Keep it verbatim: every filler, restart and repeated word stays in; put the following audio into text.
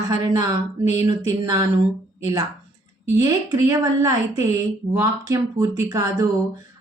ఉదాహరణ, నేను తిన్నాను ఇలా. ఏ క్రియ వల్ల అయితే వాక్యం పూర్తి కాదో.